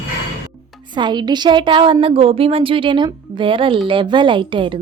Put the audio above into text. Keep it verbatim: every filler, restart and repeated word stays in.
Side ഡിഷായിട്ട് ആ വന്ന ഗോബി മഞ്ചൂരിയനും വേറെ ലെവലായിട്ടായിരുന്നു.